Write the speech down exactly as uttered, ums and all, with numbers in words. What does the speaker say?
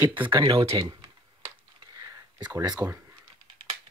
Get this gun loaded. Let's go, let's go.